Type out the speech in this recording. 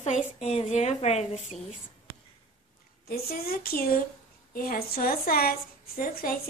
Face and 0 vertices. This is a cube. It has 12 sides, 6 faces.